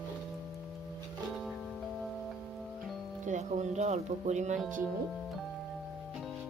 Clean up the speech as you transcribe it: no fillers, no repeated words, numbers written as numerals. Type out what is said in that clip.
তো দেখো বন্ধুরা, অল্প পরিমাণ চিনি।